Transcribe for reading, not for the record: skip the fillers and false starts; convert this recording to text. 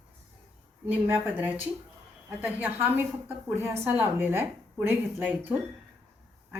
निम्म्या पदराची. आता हा मी फक्त पुढे असा लावलेला आहे, पुढे घेतला इथून.